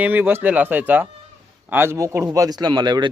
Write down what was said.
नेहमी बसलेला असायचा, आज बोकड उभा दिसला मला एवढ्या.